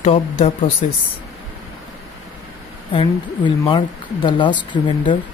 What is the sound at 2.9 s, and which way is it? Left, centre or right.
Speech, centre.